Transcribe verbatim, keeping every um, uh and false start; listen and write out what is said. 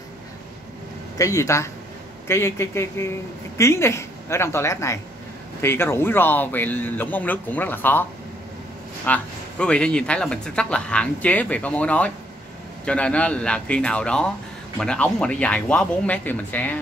Cái gì ta, cái cái cái cái, cái kiến đi ở trong toilet này thì cái rủi ro về lủng ống nước cũng rất là khó. À, quý vị sẽ nhìn thấy là mình sẽ rất là hạn chế về cái mối nối, cho nên là khi nào đó mà nó ống mà nó dài quá bốn mét thì mình sẽ.